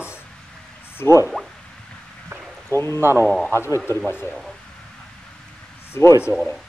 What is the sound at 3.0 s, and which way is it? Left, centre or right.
Speech, right.